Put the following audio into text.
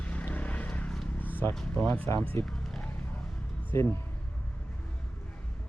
สักประมาณ 30 เซน